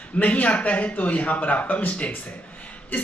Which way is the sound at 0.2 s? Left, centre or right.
Left.